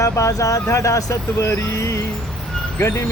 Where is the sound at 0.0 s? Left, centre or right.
Left.